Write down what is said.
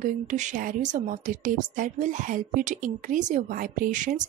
Going to share you some of the tips that will help you to increase your vibrations.